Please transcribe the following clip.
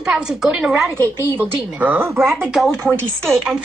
Powers of good and eradicate the evil demon. Huh? Grab the gold pointy stick and